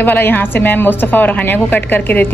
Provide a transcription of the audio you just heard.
वाला यहाँ से मैं मुस्तफ़ा और हानिया को कट करके देती।